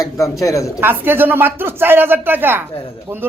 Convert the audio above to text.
একদম 4000 টাকা। আজকের জন্য মাত্র 4000 টাকা। 4000। বন্ধু।